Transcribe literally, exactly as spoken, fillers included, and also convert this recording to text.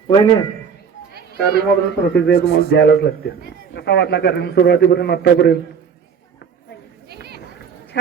वहिनी, कार्यक्रमाबद्दल प्रतिक्रिया तुम्हाला द्यायलाच लागते. कसा वाटला कार्यक्रम सुरुवातीपर्यंत, आतापर्यंत?